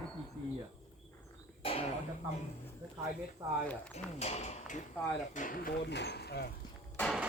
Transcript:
กี่ปีอ่ะ เราจะทำคล้ายๆเม็ดทรายอ่ะ เม็ดทรายแบบปลูกข้างบน